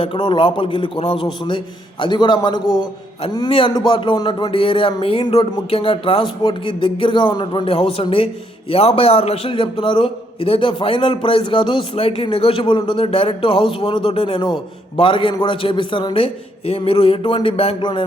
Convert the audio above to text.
ఎక్కడో లోపలికి వెళ్ళి కొనాల్సి వస్తుంది. అది కూడా మనకు అన్ని అందుబాటులో ఉన్నటువంటి area, main road, ముఖ్యంగా ట్రాన్స్పోర్ట్కి దగ్గరగా ఉన్నటువంటి హౌస్ అండి. 56 లక్షలు చెప్తున్నారు. ఇదైతే ఫైనల్ ప్రైస్ కాదు, స్లైట్లీ నెగోషియబుల్ ఉంటుంది. Direct house owner తోటే నేను బార్గెన్ కూడా చేపిస్తానండి. మీరు ఎటువంటి బ్యాంక్లోనైనా.